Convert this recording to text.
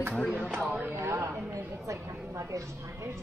Beautiful, yeah. And then it's like luggage package.